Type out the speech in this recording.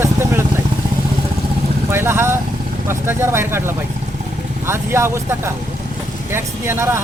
रस्ते मिळत नाही. पहिला हा भ्रष्टाचार बाहेर काढला पाहिजे. आज ही अवस्था का? टॅक्स देणारा.